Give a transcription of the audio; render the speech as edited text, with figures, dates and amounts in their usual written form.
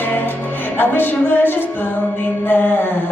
I wish you would just blow me now.